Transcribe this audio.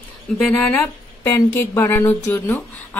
Banana pancake বানানোর জন্য।